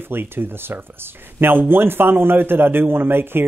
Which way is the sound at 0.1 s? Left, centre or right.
Right.